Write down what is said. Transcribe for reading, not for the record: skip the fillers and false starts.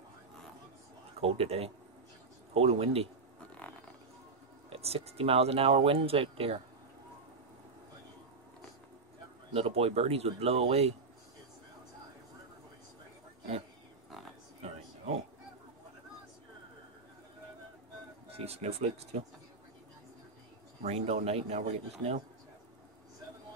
It's cold today. Cold and windy. Got 60 miles an hour winds out there. Little boy birdies would blow away. I know. See snowflakes too. Rained all night, now we're getting snow.